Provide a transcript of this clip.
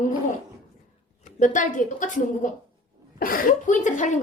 농구공. 몇 달 뒤에 똑같이 농구공. 포인트를 살린.